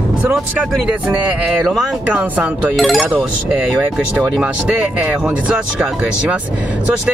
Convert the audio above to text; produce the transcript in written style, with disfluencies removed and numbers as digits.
その近くにですね、ロマン館さんという宿を、予約しておりまして、本日は宿泊します。そして